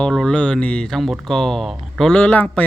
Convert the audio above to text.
โรลเลอร์นี่ทั้งหมดก็โรลเลอร์ล่าง